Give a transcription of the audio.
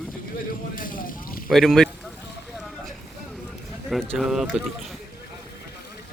വരും. പ്രജാപതി.